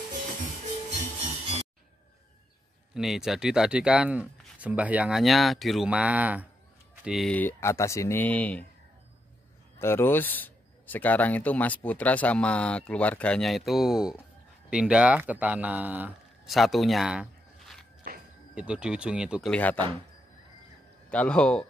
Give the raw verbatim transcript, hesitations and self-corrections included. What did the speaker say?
Ini jadi tadi kan sembahyangannya di rumah di atas ini. Terus sekarang itu Mas Putra sama keluarganya itu pindah ke tanah satunya. Itu di ujung itu kelihatan. Kalau